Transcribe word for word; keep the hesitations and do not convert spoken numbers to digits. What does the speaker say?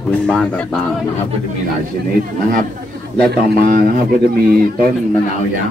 พื้นบ้านต่างๆนะครับ ก็จะมีหลายชนิดนะครับ และต่อมานะครับก็จะมีต้นมะนาวยักษ์